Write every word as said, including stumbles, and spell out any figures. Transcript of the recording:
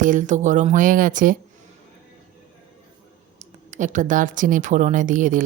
তেল তো গরম হয়ে গেছে। একটা দারচিনি ফোড়নে দিয়ে দিলাম।